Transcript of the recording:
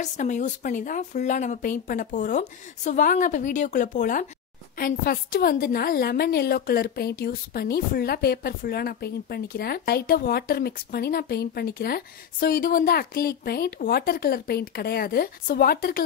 நம்ம யூஸ் பண்ணி தான் ஃபுல்லாக நம்ம பெயிண்ட் பண்ண போகிறோம். ஸோ வாங்க இப்போ வீடியோக்குள்ளே போகலாம். அண்ட் ஃபஸ்ட்டு வந்து நான் lemon yellow colour paint use பண்ணி ஃபுல்லாக பேப்பர் ஃபுல்லாக நான் பெயிண்ட் பண்ணிக்கிறேன். லைட்டாக வாட்டர் மிக்ஸ் பண்ணி நான் பெயிண்ட் பண்ணிக்கிறேன். ஸோ இது வந்து acrylic paint, water colour paint கிடையாது. So water colour